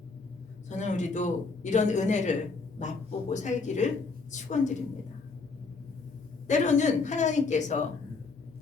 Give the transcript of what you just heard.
저는 우리도 이런 은혜를 맛보고 살기를 축원드립니다. 때로는 하나님께서